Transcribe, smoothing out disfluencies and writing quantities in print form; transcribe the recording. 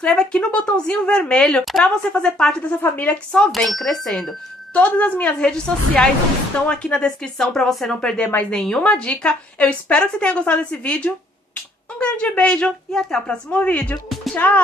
Inscreve aqui no botãozinho vermelho pra você fazer parte dessa família que só vem crescendo. Todas as minhas redes sociais estão aqui na descrição pra você não perder mais nenhuma dica. Eu espero que você tenha gostado desse vídeo. Um grande beijo e até o próximo vídeo. Tchau!